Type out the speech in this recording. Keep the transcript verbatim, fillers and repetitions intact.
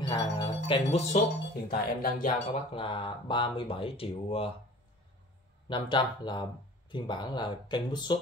Hàng Kenwood Shop hiện tại em đang giao các bác là ba mươi bảy triệu năm trăm, là phiên bản là Kenwood Shop.